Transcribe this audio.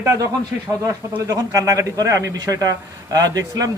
এটা যখন সেই সদর হাসপাতালে যখন কান্নাকাটি করে, আমি বিষয়টা দেখছিলাম।